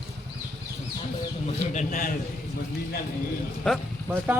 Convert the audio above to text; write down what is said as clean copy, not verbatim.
મંદિરના મંદિરના નહીં. હા, બતાવ.